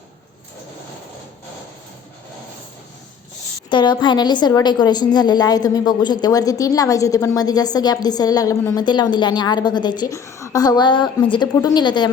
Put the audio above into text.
तर फायनली सर्व डेकोरेशन झालेलं आहे, तुम्ही बघू शकता. वरती तीन लावायचे होते, पण मध्ये जास्त गॅप दिसायला लागला म्हणून मग ते लावून दिले. आणि आर बघा, त्याची हवा म्हणजे ते फुटून गेलं. त्या.